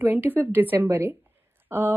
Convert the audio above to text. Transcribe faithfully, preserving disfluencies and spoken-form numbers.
Twenty fifth December आहे.